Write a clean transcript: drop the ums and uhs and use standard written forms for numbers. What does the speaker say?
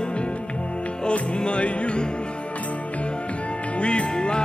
Of my youth, we've